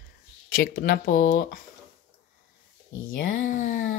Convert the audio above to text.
Check na po. Yan.